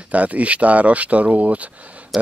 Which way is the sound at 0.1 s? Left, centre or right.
Right.